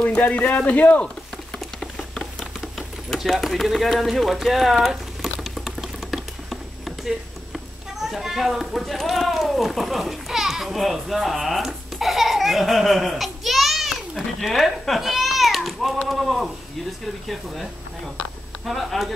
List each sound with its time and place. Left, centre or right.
0.0 s speech: left
1.8 s patter: centre
3.3 s a sound: centre
7.1 s speech: centre
14.5 s cat: centre
16.1 s speech: centre
18.7 s speech: centre